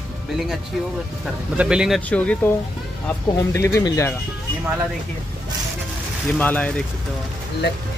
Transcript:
Billing अच्छी हो बस कर देंगे। मतलब बिलिंग अच्छी होगी तो आपको होम डिलीवरी मिल जाएगा। ये माला देखिए, ये माला है, देख सकते हो आप।